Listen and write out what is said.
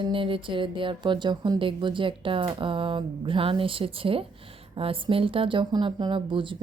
নেড়ে চেড়ে দেওয়ার পর যখন দেখব যে একটা ঘ্রাণ এসেছে, স্মেলটা যখন আপনারা বুঝবেন।